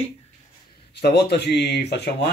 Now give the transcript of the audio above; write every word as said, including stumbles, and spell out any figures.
Stavolta ci facciamo anche